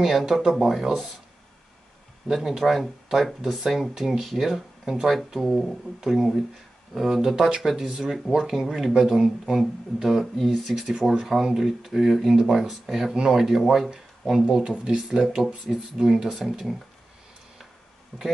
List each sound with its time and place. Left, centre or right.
0.0 s speech: centre
2.3 s speech: centre
5.9 s speech: centre
10.0 s speech: centre
15.4 s speech: centre
18.1 s speech: left